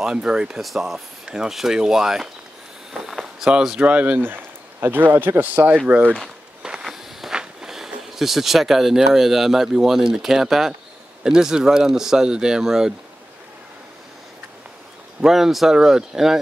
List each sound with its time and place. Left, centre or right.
0.0 s speech: centre
2.9 s a sound: centre
3.5 s speech: centre
6.6 s speech: centre
15.2 s speech: centre